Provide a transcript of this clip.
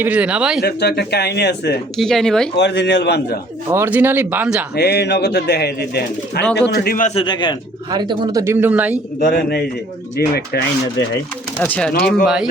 না ভাই? এটার তো একটা কাহিনী আছে। কি কাহিনী ভাই? অরিজিনাল বাঞ্জা। অরিজিনালি বাঞ্জা। এই নগদে দেখাই দিই, দেন। হাঁড়িতে কোনো ডিম আছে দেখেন। হাড়িতে কোনো তো ডিম ডুম নাই। ধরেন এই যে ডিম একটা আইনা দেখাই। আচ্ছা, ডিম ভাই।